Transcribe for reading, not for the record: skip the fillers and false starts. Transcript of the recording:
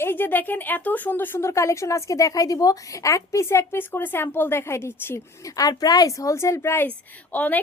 এই যে দেখেন, এত সুন্দর সুন্দর কালেকশন আজকে দেখাই দিব, এক পিস এক পিস করে স্যাম্পল দেখাই দিচ্ছি। আর price, wholesale price অনেক।